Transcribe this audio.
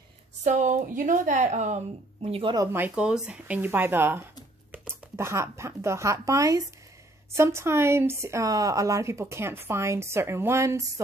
So you know that when you go to Michael's and you buy the hot buys, sometimes a lot of people can't find certain ones.